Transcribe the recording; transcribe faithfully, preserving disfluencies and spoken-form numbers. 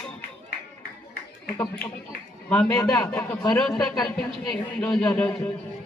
ఒక మా మీద ఒక భరోసా కల్పించిన రోజు ఆ రోజు.